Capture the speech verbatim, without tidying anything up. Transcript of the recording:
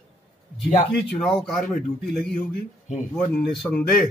जिनकी चुनाव कार्य में ड्यूटी लगी होगी वह निसंदेह।